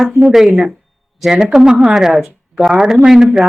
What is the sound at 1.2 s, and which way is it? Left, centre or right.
Speech, centre.